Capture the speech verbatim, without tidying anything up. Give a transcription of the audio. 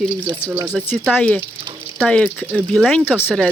Рік зацвіла. Зацвітає та як біленька всередині.